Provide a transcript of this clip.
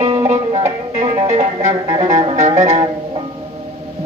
(no speech)